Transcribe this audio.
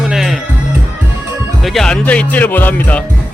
때문에 여기 앉아 있지를 못합니다.